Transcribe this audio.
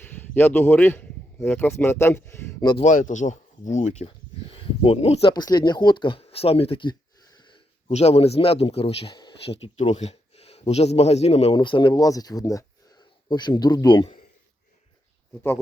Я до гори, якраз в мене тент на два етажа вуликів. От, ну, це остання ходка, самі такі. Вже вони з медом, коротше, ще тут трохи. Вже з магазинами воно все не влазить в одне. В общем, дурдом. Отак.